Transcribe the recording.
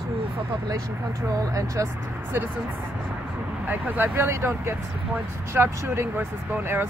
For population control and just citizens? Because I really don't get the point. Sharpshooting versus bow and arrows.